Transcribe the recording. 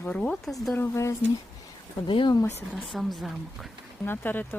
Ворота здоровезні. Подивимося на сам замок. На території.